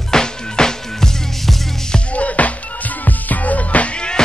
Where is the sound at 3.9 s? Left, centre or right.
Left.